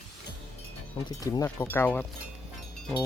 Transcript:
มันจะกินหนักกว่าเก่าครับ โอ้